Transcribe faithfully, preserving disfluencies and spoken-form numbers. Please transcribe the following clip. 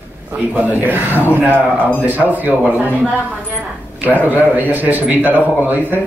Y cuando llega a, una, a un desahucio o algún... Claro, claro, ella se, se pinta el ojo, como dice.